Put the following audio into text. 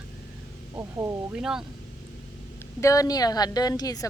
โอ้โห พี่น้อง เดิ่นนี่แหละค่ะ เดิ่นที่ส